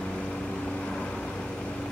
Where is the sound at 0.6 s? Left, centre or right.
Left.